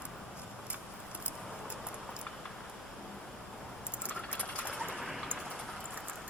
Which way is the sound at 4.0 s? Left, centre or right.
Left.